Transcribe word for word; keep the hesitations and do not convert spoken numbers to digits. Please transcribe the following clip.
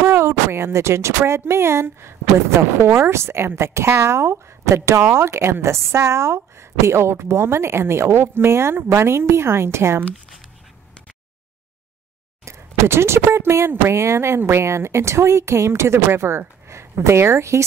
road ran the gingerbread man with the horse and the cow, the dog and the sow, the old woman and the old man running behind him. The gingerbread man ran and ran until he came to the river. There he